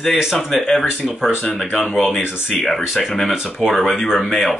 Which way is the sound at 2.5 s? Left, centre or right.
Centre.